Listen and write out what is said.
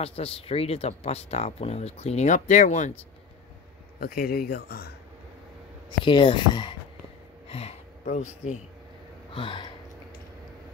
Across the street at the bus stop when I was cleaning up there once. Okay, there you go. Let's get up. Roasting.